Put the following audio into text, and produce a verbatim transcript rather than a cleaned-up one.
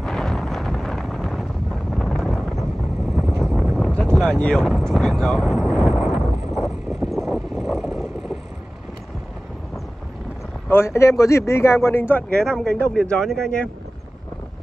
Rất là nhiều trụ điện gió. Rồi anh em có dịp đi ngang qua Ninh Thuận ghé thăm cánh đồng điện gió nha các anh em.